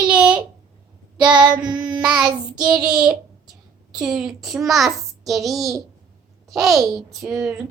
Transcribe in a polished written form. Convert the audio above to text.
Dönmez geri Türk'üm askeri. Hey Türk.